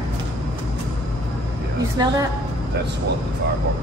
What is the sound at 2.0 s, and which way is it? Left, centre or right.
Speech, centre.